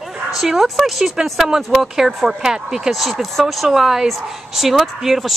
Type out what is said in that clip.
She looks like she's been someone's well cared for pet because she's been socialized. She looks beautiful.